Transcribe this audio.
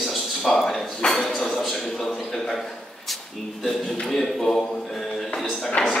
Trwa, jak zwykle, co zawsze mnie to trochę tak deprymuje, bo jest taka